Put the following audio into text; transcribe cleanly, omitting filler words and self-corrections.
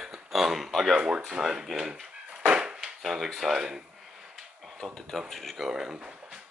I got work tonight again. Sounds exciting. I thought the dumpster just go around.